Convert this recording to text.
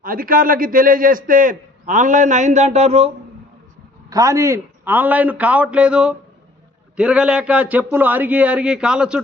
అధికారులకి తెలియజేస్తే ఆన్లైన్ అయిందంటారు, కానీ ఆన్లైన్ కావట్లేదు. తిరగలేక చెప్పులు అరిగి అరిగి కాళ్ళ చుట్టూ.